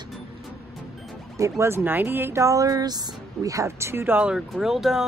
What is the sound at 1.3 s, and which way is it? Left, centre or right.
Speech, centre.